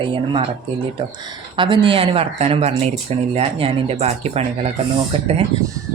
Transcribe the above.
ചെയ്യാനും മറക്കില്ല കേട്ടോ. അപ്പം ഞാൻ വർത്തമാനം പറഞ്ഞിരിക്കണില്ല, ഞാൻ എന്റെ ബാക്കി പണികളൊക്കെ നോക്കട്ടെ.